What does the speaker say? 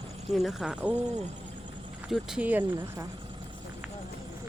นี่นะคะ โอ้ จุดเทียนนะคะ